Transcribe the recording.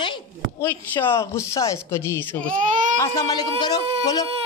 नहीं, अच्छा गुस्सा है इसको जी, इसको गुस्सा। अस्सलाम वालेकुम करो, बोलो।